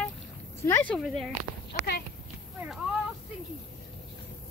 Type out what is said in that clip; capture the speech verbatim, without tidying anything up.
It's nice over there. Okay. We're all sinking.